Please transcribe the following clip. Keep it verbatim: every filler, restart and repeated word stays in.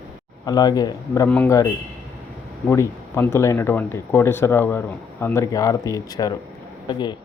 అలాగే బ్రహ్మంగారి గుడి పంతులైనటువంటి కోటేశ్వరరావు గారు అందరికీ హారతి ఇచ్చారు. అలాగే.